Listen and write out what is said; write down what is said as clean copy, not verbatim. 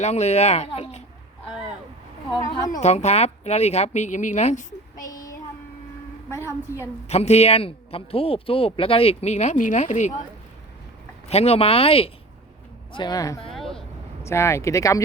ล่องเรือ ทองพับ ทองพับแล้วอีกครับมีอีกมีอีกนะ ไปทำเทียน ทำเทียนทำธูปแล้วก็อีกมีอีกนะมีอีกนะอีก แทงหน่อไม้ ใช่ไหม ใช่กิจกรรม